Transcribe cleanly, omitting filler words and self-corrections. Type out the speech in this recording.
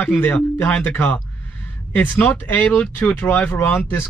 Parking there behind the car. It's not able to drive around this.